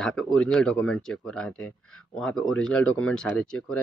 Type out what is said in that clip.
यहाँ पे original document check हो रहे थे, वहाँ पे ओरिजिनल डॉक्यूमेंट सारे चेक हो रहे।